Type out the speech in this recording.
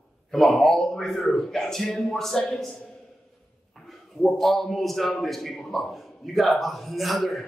Come on, all the way through. Got 10 more seconds. We're almost done with these people. Come on. You got about another